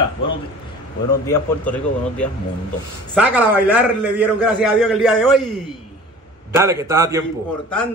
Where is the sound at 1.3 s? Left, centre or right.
Centre.